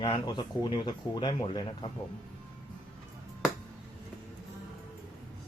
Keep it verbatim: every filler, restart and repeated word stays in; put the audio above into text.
งาน old school new school ได้หมดเลยนะครับผม